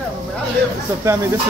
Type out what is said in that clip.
So family, this